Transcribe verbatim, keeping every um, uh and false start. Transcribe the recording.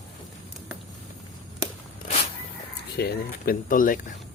โอเคนี่เป็นต้นเล็กนะ